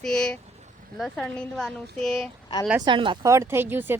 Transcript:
છે લસણ નીંદવાનું છે. આ લસણમાં ખડ થઈ ગયું છે.